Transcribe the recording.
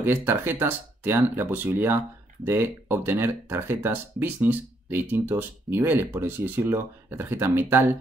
Que es tarjetas, te dan la posibilidad de obtener tarjetas business de distintos niveles, por así decirlo. La tarjeta metal.